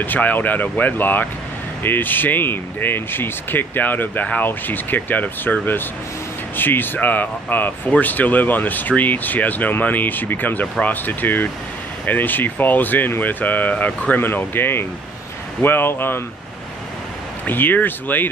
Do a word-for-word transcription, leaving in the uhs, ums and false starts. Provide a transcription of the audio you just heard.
Child out of wedlock is shamed, and she's kicked out of the house, she's kicked out of service, she's uh, uh, forced to live on the streets, she has no money, she becomes a prostitute, and then she falls in with a, a criminal gang. Well, um, years later,